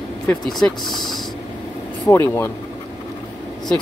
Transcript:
56, 41,